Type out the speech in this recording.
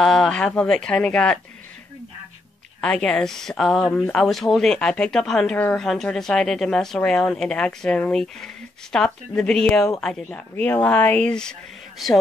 Half of it kind of got, I guess, I picked up Hunter. Hunter decided to mess around and accidentally stopped the video. I did not realize. So